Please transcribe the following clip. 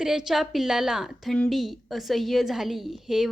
कुत्र्याच्या पिल्लाला थंडी असह्य झाली. हे.